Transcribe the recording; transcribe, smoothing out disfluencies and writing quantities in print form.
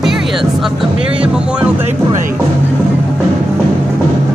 Experience of the Marion Memorial Day Parade.